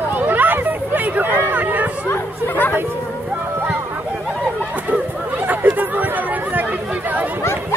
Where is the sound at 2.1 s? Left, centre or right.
Left.